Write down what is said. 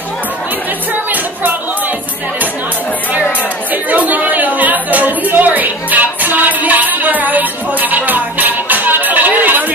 We've determined the problem is that it's not in stereo, so you're only getting half of the story. So I missed where I was supposed to rock.